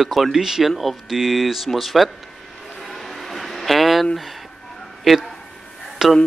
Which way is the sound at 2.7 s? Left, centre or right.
Centre.